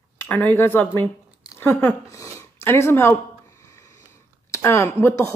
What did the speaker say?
I know you guys love me. I need some help with the